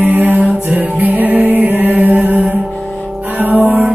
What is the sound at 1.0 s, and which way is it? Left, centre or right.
Music, right.